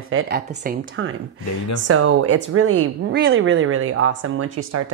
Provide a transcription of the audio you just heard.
At the same time. There you go. So it's really, really, really, really awesome once you start to